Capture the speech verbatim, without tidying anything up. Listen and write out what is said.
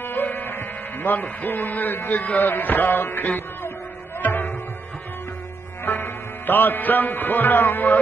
من خون جگر ساقی تا چند خورم.